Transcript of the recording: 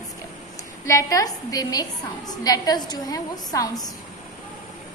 Letters, they make sounds. Letters जो हैं वो साउंड्स।